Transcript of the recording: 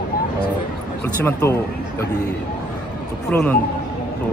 그렇지만 또 여기 또 프로는 또.